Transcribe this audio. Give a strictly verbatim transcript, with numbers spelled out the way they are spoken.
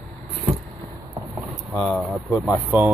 Uh, I put my phone.